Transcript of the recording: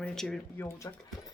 Çevirip iyi olacak.